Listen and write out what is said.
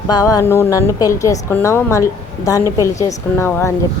బావా నువ్వు నన్ను పెళ్లి చేసుకున్నావా మళ్ళీ దాన్ని పెళ్లి చేసుకున్నావా అని చెప్పి.